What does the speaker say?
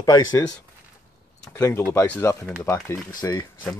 Bases, cleaned all the bases up, and in the back here you can see some